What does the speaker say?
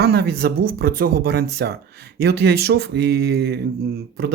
Навіть забув про цього баранця. І от я йшов і.